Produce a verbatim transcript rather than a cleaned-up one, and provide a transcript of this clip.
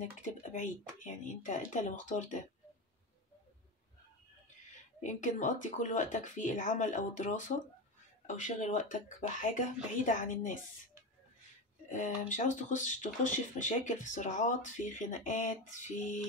انك تبقى بعيد، يعني انت انت اللي مختار ده. يمكن مقضي كل وقتك في العمل أو الدراسة، أو شغل وقتك بحاجة بعيدة عن الناس. آه، مش عاوز تخش تخش في مشاكل، في صراعات، في خناقات، في.